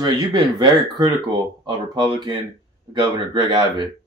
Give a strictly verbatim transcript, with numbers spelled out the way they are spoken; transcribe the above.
You've been very critical of Republican Governor Greg Abbott.